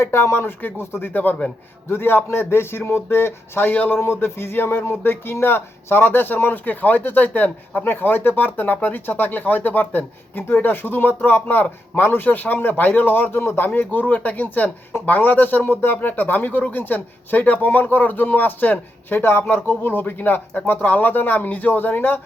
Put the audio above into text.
কয়টা মানুষকে গোস্ত দিতে পারবেন? যদি আপনি দেশির মধ্যে, শাহিওয়ালের মধ্যে, ফ্রিজিয়ানের মধ্যে কিনা সারা দেশের মানুষকে খাওয়াইতে চাইতেন, আপনি খাওয়াইতে পারতেন, আপনার ইচ্ছা থাকলে খাওয়াইতে পারতেন। কিন্তু এটা শুধুমাত্র আপনার মানুষের সামনে ভাইরাল হওয়ার জন্য দামি গরু একটা কিনছেন, বাংলাদেশের মধ্যে আপনি একটা দামি গরু কিনছেন, সেইটা প্রমাণ করার জন্য আসছেন, সেটা আপনার কবুল হবে কিনা একমাত্র আল্লাহ জানে, আমি নিজেও জানি না।